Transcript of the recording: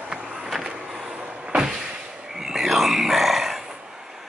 Milman.